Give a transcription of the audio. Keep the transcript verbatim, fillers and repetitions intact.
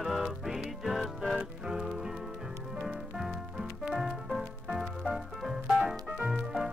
Love be just as true.